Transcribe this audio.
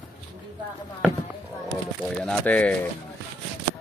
Oo, lutuin na natin.